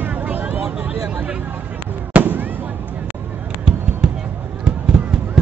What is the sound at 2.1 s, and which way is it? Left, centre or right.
Fireworks, right.